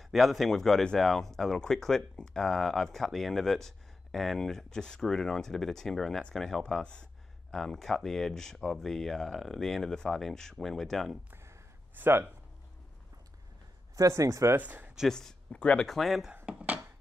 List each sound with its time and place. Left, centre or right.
0.0 s speech: centre
11.2 s a sound: right
11.9 s speech: right
13.9 s speech: right
14.6 s speech: right
15.0 s speech: centre
16.4 s a sound: centre